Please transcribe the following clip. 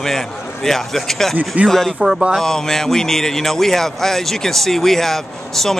Man, yeah. You ready for a bye? Oh, man, we need it. You know, we have, as you can see, we have so many.